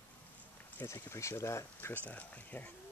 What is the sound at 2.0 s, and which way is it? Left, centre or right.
Speech, left.